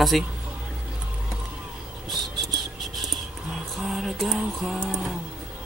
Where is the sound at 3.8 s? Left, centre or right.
Centre.